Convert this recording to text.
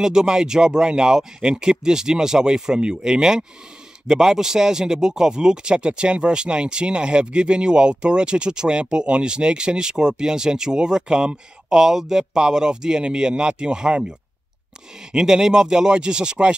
To do my job right now and keep these demons away from you. Amen. The Bible says in the book of Luke chapter 10, verse 19, I have given you authority to trample on snakes and scorpions and to overcome all the power of the enemy, and nothing will harm you. In the name of the Lord Jesus Christ,